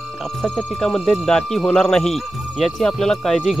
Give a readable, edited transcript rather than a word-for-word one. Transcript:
कापसाच्या पिकामध्ये दाटी होणार नाही याची आपल्याला काळजी.